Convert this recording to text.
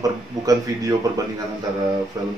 Bukan video perbandingan antara film.